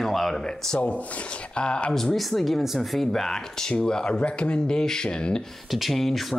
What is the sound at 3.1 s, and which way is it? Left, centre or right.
Speech, centre.